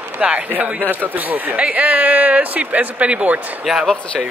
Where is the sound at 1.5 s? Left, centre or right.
Right.